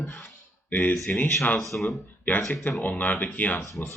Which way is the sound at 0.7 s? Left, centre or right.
Left.